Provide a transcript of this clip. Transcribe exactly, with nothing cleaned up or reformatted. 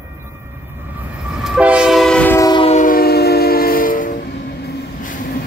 (no speech)